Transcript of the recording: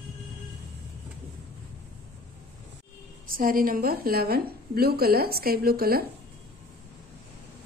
Saree number 11, blue color, sky blue color.